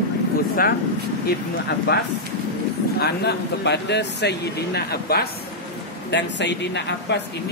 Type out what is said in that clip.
Qutham Ibnu Abbas, anak kepada Sayyidina Abbas, dan Sayyidina Abbas ini